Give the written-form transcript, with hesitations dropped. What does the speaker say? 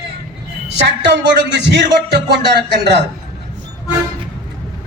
சட்டம் ஒழுங்கு சீர்கொட்டுக் கொண்டிருக்கின்றது.